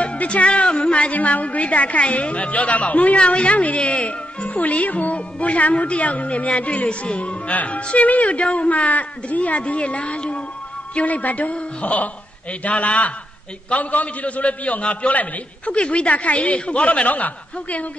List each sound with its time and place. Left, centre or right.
0.0 s speech: left